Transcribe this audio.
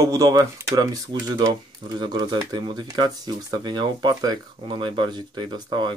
Obudowę, która mi służy do różnego rodzaju tutaj modyfikacji, ustawienia łopatek. Ona najbardziej tutaj dostała.